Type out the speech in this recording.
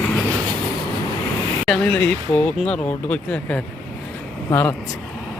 ആണെങ്കിൽ ഈ പോകുന്ന റോഡ് വക്കിലൊക്കെ നിറച്ച്.